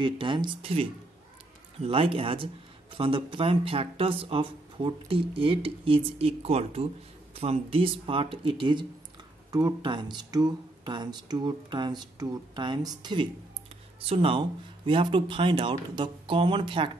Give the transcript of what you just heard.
Times 3. Like as from the prime factors of 48 is equal to, from this part it is 2 times 2 times 2 times 2 times 3. So now we have to find out the common factor.